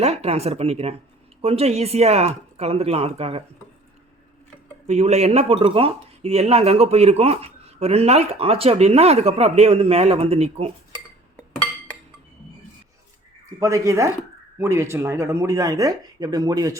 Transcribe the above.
Transfer பண்ணிக்கிறேன். கொஞ்சம் ஈஸியாக கலந்துக்கலாம் அதுக்காக. இப்போ இவ்வளோ எண்ணெய் போட்டிருக்கோம், இது எல்லாம் அங்கங்கே போயிருக்கும். ஒரு 2 நாள் ஆச்சு அப்படின்னா அதுக்கப்புறம் அப்படியே வந்து மேலே வந்து நிற்கும். இப்போதைக்கு இதை மூடி வச்சிடலாம். இதோட மூடி தான் இது. எப்படி மூடி வச்சு.